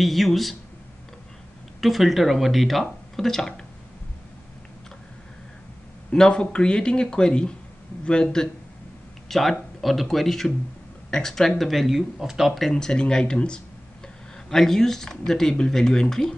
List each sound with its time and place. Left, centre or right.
0.0 s speech: centre
1.8 s speech: centre
6.1 s speech: centre
9.3 s speech: centre
12.6 s speech: centre